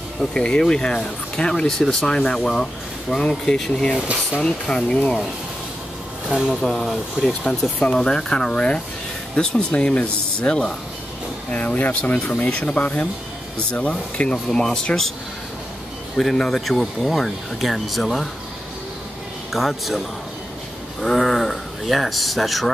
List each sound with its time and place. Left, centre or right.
0.3 s speech: centre
6.2 s speech: centre
6.6 s speech: centre
7.8 s speech: centre
14.3 s speech: centre
16.2 s speech: centre
19.5 s speech: centre
21.0 s speech: centre